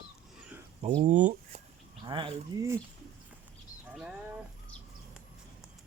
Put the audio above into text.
บู หาดูดิ หานะ